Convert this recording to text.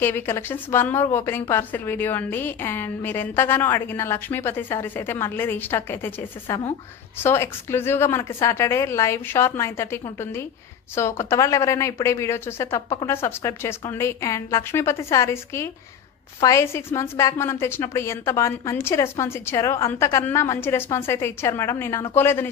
KV Collections, one more opening parcel video అండి. And మీరు ఎంతగానో అడిగిన లక్ష్మీపతి శారీస్ అయితే మళ్ళీ రీస్టాక్ అయితే చేసేసాము. సో ఎక్స్క్లూజివ్గా మనకి Saturday live sharp 9:30కి ఉంటుంది. సో కొత్త వాళ్ళు ఎవరైనా ఇప్పుడే వీడియో చూస్తే తప్పకుండా సబ్స్క్రైబ్ చేసుకోండి. అండ్ లక్ష్మీపతి శారీస్కి 5-6 మంత్స్ బ్యాక్ మనం తెచ్చినప్పుడు ఎంత బాగా మంచి రెస్పాన్స్ ఇచ్చారో అంతకన్నా మంచి రెస్పాన్స్ అయితే ఇచ్చారు మేడం. నేను అనుకోలేదు.